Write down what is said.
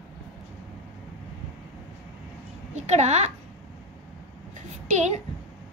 ఇక్కడ 15.